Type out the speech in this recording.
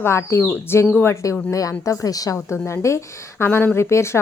వాటి జంగు పట్టి ఉన్నాయి అంతా ఫ్రెష్ అవుతుందండి. మనం రిపేర్.